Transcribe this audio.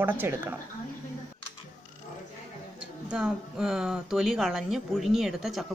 ഉടച്ചെടുക്കണം. ഇതാ തൊലി കളഞ്ഞ് പുഴുങ്ങിയെടുത്ത ചക്ക.